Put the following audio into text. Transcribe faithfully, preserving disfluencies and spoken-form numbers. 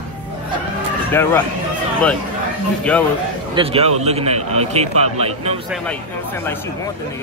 Is that right? But this girl was, this girl was looking at uh, K-pop like, you know what I'm saying? Like, you know what I'm saying? Like she want the nigga.